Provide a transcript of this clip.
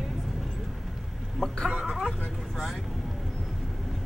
My car. Kentucky Fried.